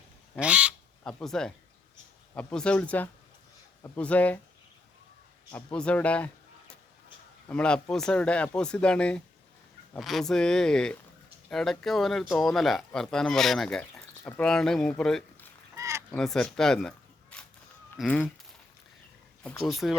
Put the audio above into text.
അപ്പൂസേ, അപ്പൂസെ വിളിച്ചാ. അപ്പൂസേ, അപ്പൂസ് എവിടെ? നമ്മളെ അപ്പൂസ് എവിടെ? അപ്പൂസ് ഇതാണ്. അപ്പൂസ് ഇടയ്ക്ക് ഓനൊരു തോന്നലാ വർത്താനം പറയാനൊക്കെ. അപ്പോഴാണ് മൂപ്പർ ഒന്ന് സെറ്റാകുന്നത്. അപ്പൂസ്.